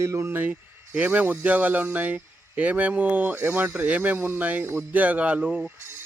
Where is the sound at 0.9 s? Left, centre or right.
Right.